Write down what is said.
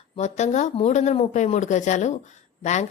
మొత్తంగా 333 గజాలు బ్యాంక్.